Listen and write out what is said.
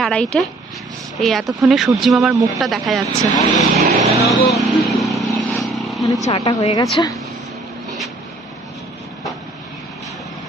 2:30। এই এতক্ষণে সূর্যি মামার মুখটা দেখা যাচ্ছে। মানে চাটা হয়ে গেছে।